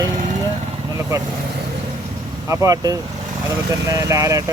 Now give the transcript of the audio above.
എന്നുള്ള പാട്ട്, ആ പാട്ട്, അതുപോലെ തന്നെ ലാലേട്ടൻ.